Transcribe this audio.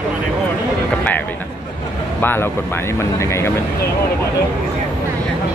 ก็แปลกเลยนะ บ้านเรากฎหมายนี่มันยังไงก็ไม่รู้